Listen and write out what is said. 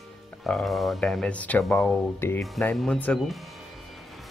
Damaged about 8-9 months ago.